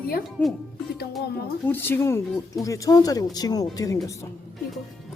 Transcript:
이야? 어. 있던 거 엄마가? 우리 지금은 뭐, 우리 1,000원짜리 지금은 어떻게 생겼어? 이거.